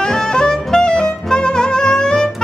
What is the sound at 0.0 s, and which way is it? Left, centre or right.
Saxophone, centre.